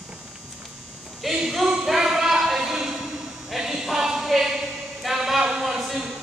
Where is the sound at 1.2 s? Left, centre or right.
Centre.